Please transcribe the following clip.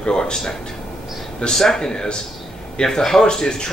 go extinct. The second is, if the host is